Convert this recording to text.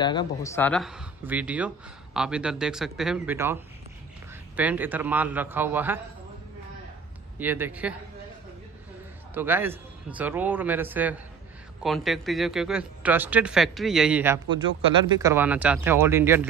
जाएगा बहुत सारा वीडियो। आप इधर देख सकते हैं विदाउट पेंट इधर माल रखा हुआ है, ये देखिए। तो गाइज ज़रूर मेरे से कांटेक्ट कीजिए, क्योंकि ट्रस्टेड फैक्ट्री यही है। आपको जो कलर भी करवाना चाहते हैं ऑल इंडिया।